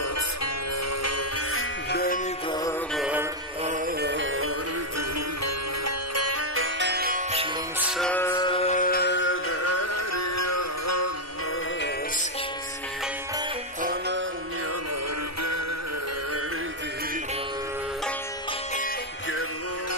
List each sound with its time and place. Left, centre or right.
1.9 s music: left
3.0 s music: centre
3.6 s music: right
5.4 s music: right
8.0 s music: centre; by 11.1 s left
13.8 s music: right